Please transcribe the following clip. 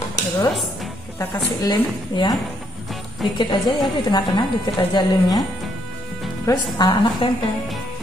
Terus kita kasih lem ya, dikit aja ya di tengah-tengah, dikit aja lemnya. Terus anak-anak tempel.